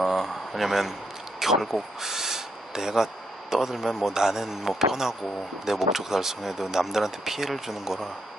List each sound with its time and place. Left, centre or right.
0.0 s speech: centre